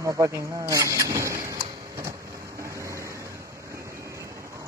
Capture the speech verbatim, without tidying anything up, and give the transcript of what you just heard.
பார்த்தீங்கன்னா.